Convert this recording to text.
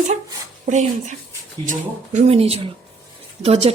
থাক, ওটাই থাক। কি করবো? রুমে নিয়ে চলো, দরজা।